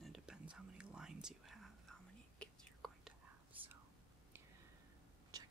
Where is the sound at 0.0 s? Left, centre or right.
Centre.